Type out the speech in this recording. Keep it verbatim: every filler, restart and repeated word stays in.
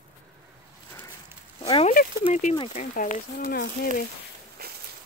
Or I wonder if it might be my grandfather's. I don't know, maybe.